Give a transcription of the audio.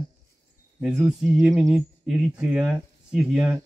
mais aussi yéménites, érythréens, syriens